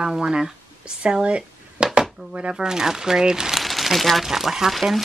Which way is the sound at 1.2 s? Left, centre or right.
Right.